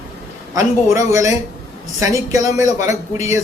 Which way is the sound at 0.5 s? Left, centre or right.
Centre.